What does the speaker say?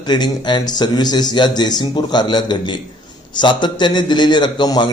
Trading and services या जयसिंगपूर कार्यालयात घडली. सातत्याने दिलेली रक्कम मागणी.